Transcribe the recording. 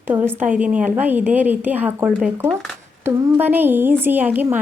ತೋರಿಸ್ತಾ ಇದ್ದೀನಿ ಅಲ್ವಾ, ಇದೇ ರೀತಿ ಹಾಕ್ಕೊಳ್ಬೇಕು. ತುಂಬಾ ಈಸಿಯಾಗಿ.